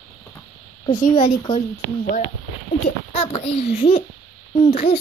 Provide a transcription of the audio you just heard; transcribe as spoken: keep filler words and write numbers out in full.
Que j'ai eu à l'école et tout, voilà. Ok, après, j'ai une.